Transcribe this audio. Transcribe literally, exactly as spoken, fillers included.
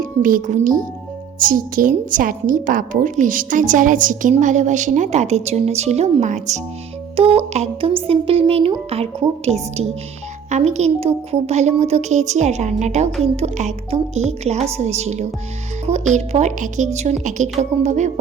বেগুনি, চিকেন, চাটনি, পাঁপড়, মিষ্টি। আর যারা চিকেন ভালোবাসে না, তাদের জন্য ছিল মাছ। তো একদম সিম্পল মেনু আর খুব টেস্টি। আমি কিন্তু খুব ভালো মতো খেয়েছি আর রান্নাটাও কিন্তু একদম এ ক্লাস হয়েছিল। তো এরপর এক একজন এক এক রকমভাবে।